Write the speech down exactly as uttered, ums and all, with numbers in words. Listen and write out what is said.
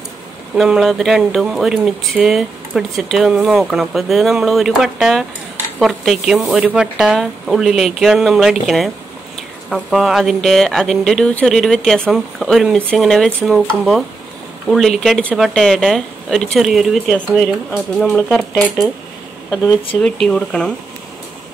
നമ്മളത് രണ്ടും ഒരുമിച്ച് പിടിച്ചിട്ട് ഒന്ന് നോക്കണം. അപ്പോൾ ഇത് നമ്മൾ ഒരു പട്ട പുറത്തേക്കും ഒരു പട്ട ഉള്ളിലേക്കുമാണ് നമ്മൾ അടിക്കണേ. അപ്പോൾ അതിന്റെ അതിന്റെ ഒരു ചെറിയൊരു വ്യത്യാസം ഒരുമിച്ച് ഇങ്ങനെ വെച്ച് നോക്കുമ്പോൾ ഉള്ളിലേക്ക് അടിച്ച പട്ടയുടെ ഒരു ചെറിയൊരു വ്യത്യാസം വരും. അത് നമ്മൾ കറക്റ്റായിട്ട് അത് വെച്ച് വെട്ടി കൊടുക്കണം.